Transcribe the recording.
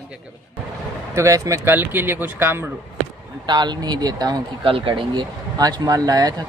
तो गाइस मैं कल के लिए कुछ काम टाल नहीं देता हूँ कि कल करेंगे। आज माल लाया था।